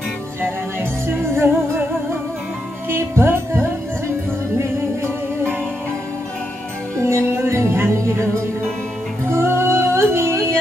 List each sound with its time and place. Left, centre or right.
1.2 s music: right
2.9 s music: right
7.0 s music: right